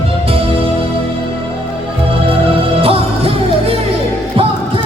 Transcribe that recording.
박해리!